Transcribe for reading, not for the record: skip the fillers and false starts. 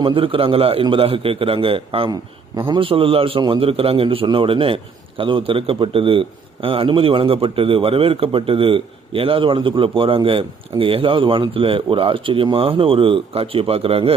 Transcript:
வந்திருக்கிறாங்களா என்பதாக கேட்கிறாங்க. ஆம், முகமது ஸல்லல்லாஹு அலைஹி வஸல்லம் வந்திருக்கிறாங்க என்று சொன்ன உடனே கதவு திறக்கப்பட்டது, அனுமதி வழங்கப்பட்டது, வரவேற்கப்பட்டது. ஏழாவது வானத்துக்குள்ள போறாங்க. அங்க ஏழாவது வானத்துல ஒரு ஆச்சரியமான ஒரு காட்சியை பார்க்கறாங்க.